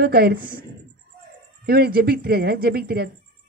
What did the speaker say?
ஆயிடுச்சு. ஐயோ எனக்கு ஜெபிக்க தெரியாது, எனக்கு ஜெபிக்க தெரியாது.